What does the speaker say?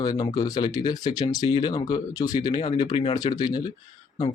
നമുക്ക് സെലക്ട് ചെയ്ത് സെക്ഷൻ സിയിൽ നമുക്ക് ചൂസ് ചെയ്തിട്ടുണ്ടെങ്കിൽ അതിന്റെ പ്രീമിയം അടച്ചെടുത്ത് കഴിഞ്ഞാൽ നമുക്ക്.